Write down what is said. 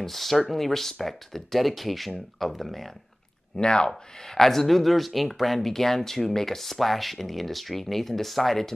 Certainly respect the dedication of the man. Now, as the Noodler's ink brand began to make a splash in the industry, Nathan decided to